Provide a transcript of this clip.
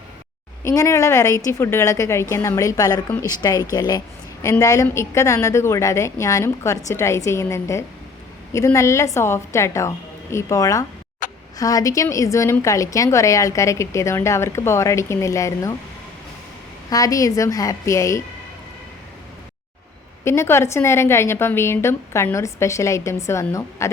ഇങ്ങനെയുള്ള വെറൈറ്റി ഫുഡുകളൊക്കെ കഴിക്കാൻ നമ്മളിൽ പലർക്കും ഇഷ്ടമായിരിക്കും അല്ലേ? എന്തായാലും ഇക്ക തന്നത് കൂടാതെ ഞാനും കുറച്ച് ട്രൈ ചെയ്യുന്നുണ്ട്. ഇത് നല്ല സോഫ്റ്റാട്ടോ ഈ പോള. ഹാദിക്കും ഇസുവിനും കളിക്കാൻ കുറേ ആൾക്കാരെ കിട്ടിയതുകൊണ്ട് അവർക്ക് ബോറടിക്കുന്നില്ലായിരുന്നു. ഹാദി ഇസും ഹാപ്പിയായി. പിന്നെ കുറച്ച് നേരം കഴിഞ്ഞപ്പം വീണ്ടും കണ്ണൂർ സ്പെഷ്യൽ ഐറ്റംസ് വന്നു. അത്.